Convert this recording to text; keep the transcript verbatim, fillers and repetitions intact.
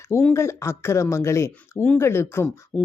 உங்கள் அக்கிரமங்களே உங்களுக்கும்.